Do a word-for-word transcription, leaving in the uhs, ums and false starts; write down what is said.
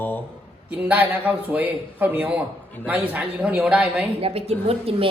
กินได้นะข้าวสวยข้าวเหนียวอะมาอีสานกินข้าวเหนียวได้ไหม อย่าไปกินมดกินแม